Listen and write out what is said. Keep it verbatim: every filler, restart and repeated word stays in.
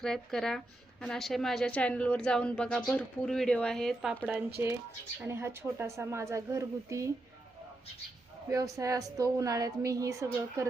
Subscribe करा आणि असे माझ्या चॅनलवर जाऊन बघा, भरपूर व्हिडिओ आहेत पापडांचे. आणि हा छोटासा माझा घरगुती व्यवसाय असतो. उन्हाळ्यात मी ही सगळं कर.